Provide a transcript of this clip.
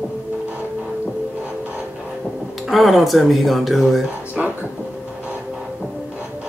Oh, don't tell me he gonna do it. Smoke.